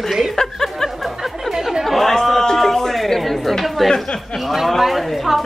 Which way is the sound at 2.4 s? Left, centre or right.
Centre.